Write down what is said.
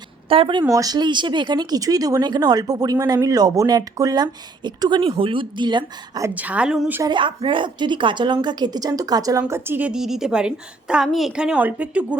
তারপরে মশলা হিসেবে এখানে কিছুই দেবো না, এখানে অল্প পরিমাণ আমি লবণ অ্যাড করলাম, একটুখানি হলুদ দিলাম। আর ঝাল অনুসারে আপনারা যদি কাঁচা লঙ্কা খেতে চান তো কাঁচা লঙ্কা চিড়ে দিয়ে দিতে পারেন। তা আমি এখানে অল্প একটু গুঁড়ো।